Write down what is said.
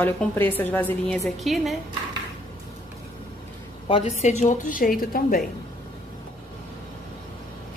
Olha, eu comprei essas vasilhinhas aqui, né? Pode ser de outro jeito também.